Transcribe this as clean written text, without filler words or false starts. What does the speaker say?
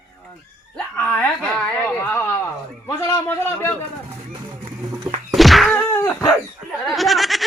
એટલે આયા કે? હા, આયા કે. આવો, આવો, આવો. મોસો લાવો, મોસો લાવો, બેહો, બેહો.